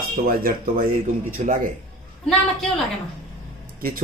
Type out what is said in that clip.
চাচাতো ভাই, জ্যাঠতো ভাই এরকম কিছু লাগে? না না, কেউ লাগে না। কিছু।